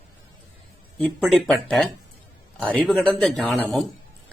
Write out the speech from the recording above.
இப்படிப்பட்ட அறிவு கடந்த ஞானமும்